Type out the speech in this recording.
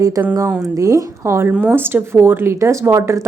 విపరీతంగా ఉంది. Almost 4 litres water.